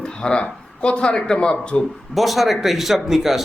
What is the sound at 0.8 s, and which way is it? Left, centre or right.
Speech, left.